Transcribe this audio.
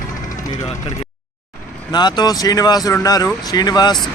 మీరు అక్కడికి. నాతో శ్రీనివాసులు ఉన్నారు. శ్రీనివాస్.